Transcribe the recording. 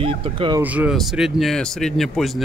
И такая уже средняя поздняя.